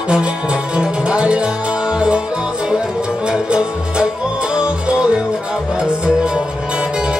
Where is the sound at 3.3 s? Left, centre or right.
Right.